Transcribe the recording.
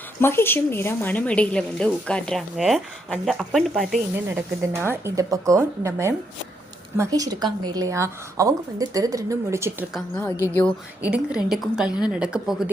மகேஷும் நேராக மணமேடையில் வந்து உட்காடுறாங்க. அந்த அப்பன்னு பார்த்து என்ன நடக்குதுன்னா, இந்த பக்கம் நம்ம மகேஷ் இருக்காங்க இல்லையா, அவங்க வந்து திரு திருன்னு முழிச்சிட்டு இருக்காங்க. ஐயோ, இதுங்க ரெண்டுக்கும் கல்யாணம் நடக்க போகுது.